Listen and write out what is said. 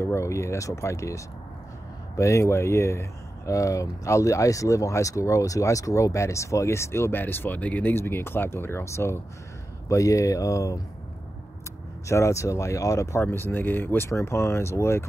Road, yeah, that's where Pike is. But anyway, yeah. I used to live on High School Road too. High School Road bad as fuck. It's still bad as fuck, nigga. Niggas be getting clapped over there also. But yeah, shout out to like all the apartments, nigga. Whispering Pines, what?